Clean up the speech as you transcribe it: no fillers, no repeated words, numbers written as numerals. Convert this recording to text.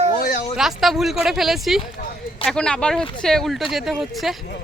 রাস্তা ভুল করে ফেলেছি, এখন আবার হচ্ছে উল্টো যেতে হচ্ছে।